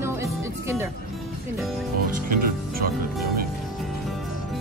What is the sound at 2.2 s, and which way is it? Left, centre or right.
Music, right.